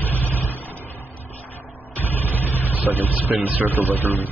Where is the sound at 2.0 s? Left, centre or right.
Left.